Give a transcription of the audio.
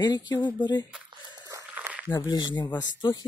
Америке выборы, на Ближнем Востоке.